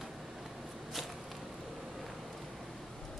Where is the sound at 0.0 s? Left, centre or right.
Centre.